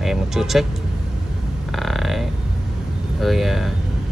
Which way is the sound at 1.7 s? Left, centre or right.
Centre.